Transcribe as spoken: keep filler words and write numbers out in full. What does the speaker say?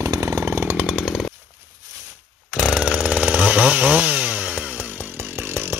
(no speech)